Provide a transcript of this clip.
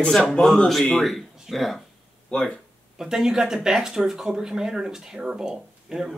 Except Bumblebee. Spree. Yeah. Like. But then you got the backstory of Cobra Commander, and it was terrible. And it